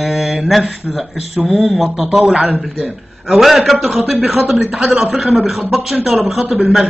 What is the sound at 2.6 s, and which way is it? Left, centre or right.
A man's voice, centre.